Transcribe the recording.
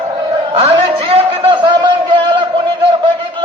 आणि जीएसटीचं सामान घ्यायला कोणी जर बघितलं.